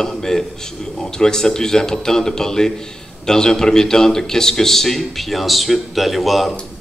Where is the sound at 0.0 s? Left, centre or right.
Centre.